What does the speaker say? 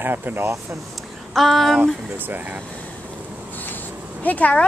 Happened often? How often does that happen? Hey, Kara.